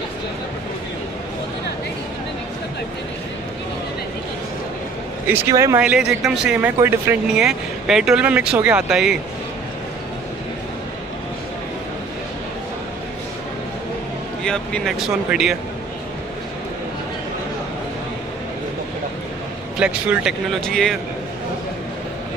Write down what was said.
इसकी भाई माइलेज एकदम सेम है, कोई डिफरेंट नहीं है, पेट्रोल में मिक्स होके आता है ये। ये अपनी नेक्सॉन खड़ी है, flex fuel technology ये।